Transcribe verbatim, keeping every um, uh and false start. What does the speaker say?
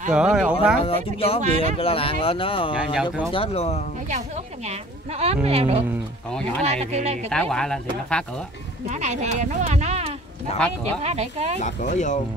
Trời ơi, ổ phá. Chúng gió gì la làng lên đó, Dạ, chết luôn. Cái dâu thứ út trong nhà, nó ốm nó leo được. Còn con nhỏ này thì tá hỏa lên thì nó phá cửa. Nhỏ này thì nó nó nó phá cửa để cái đạp cửa vô.